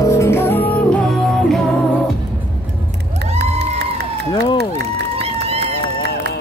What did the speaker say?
No.